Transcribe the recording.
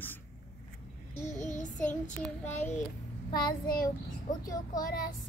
E incentivar e fazer o que o coração.